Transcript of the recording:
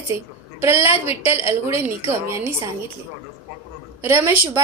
प्रल्हाद विठ्ठल अलगुडे निकम यांनी सांगितले. रमेश.